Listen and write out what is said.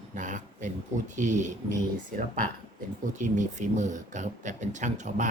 นะเป็นผู้ที่มีศิลปะ เป็นผู้ที่มีฝีมือครับแต่เป็นช่างชาวบ้าน